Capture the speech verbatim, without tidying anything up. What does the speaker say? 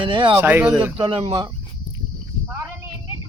నేనే అబద్ధం చెప్తానమ్మా.